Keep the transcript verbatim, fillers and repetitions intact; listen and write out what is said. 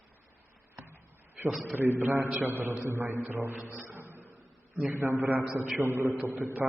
Siostry i bracia, drodzy majtrowcy, niech nam wraca ciągle to pytanie.